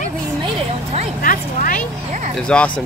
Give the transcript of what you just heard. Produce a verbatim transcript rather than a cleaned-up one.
You made it on time. That's why? Yeah. It was awesome.